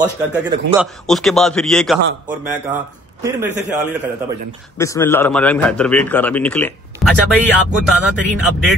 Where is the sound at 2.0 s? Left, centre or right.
Right.